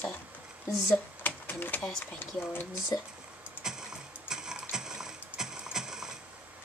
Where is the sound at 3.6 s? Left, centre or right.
Centre.